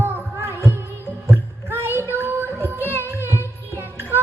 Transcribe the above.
ใคร ใครดูลิเกเกียรติก็